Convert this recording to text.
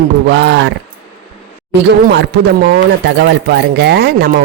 விரும்புவார். மிகவும் அற்புதமான தகவல் பாருங்க. நம்ம.